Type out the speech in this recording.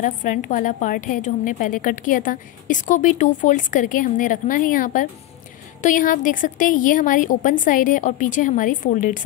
Front वाला part है जो हमने पहले कट किया था, इसको भी 2 फोल्ड्स करके हमने रखना है यहाँ पर। तो यहाँ आप देख सकते हैं ये हमारी ओपन साइड है और पीछे हमारी फोल्डेड।